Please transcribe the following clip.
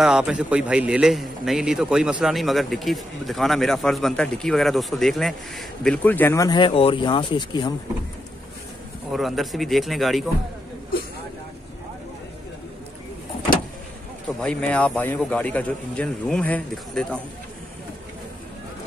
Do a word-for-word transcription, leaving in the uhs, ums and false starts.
आप में से कोई भाई ले ले, नहीं ली तो कोई मसला नहीं, मगर डिक्की दिखाना मेरा फ़र्ज़ बनता है। डिक्की वगैरह दोस्तों देख लें, बिल्कुल जेन्युइन है। और यहाँ से इसकी हम और अंदर से भी देख लें गाड़ी को। तो भाई मैं आप भाइयों को गाड़ी का जो इंजन रूम है दिखा देता हूँ।